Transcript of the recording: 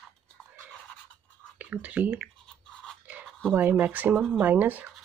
Q3 Y maximum minus.